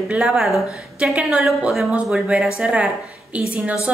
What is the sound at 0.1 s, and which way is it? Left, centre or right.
Speech, centre.